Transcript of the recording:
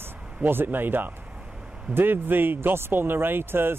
Was it made up? Did the gospel narrators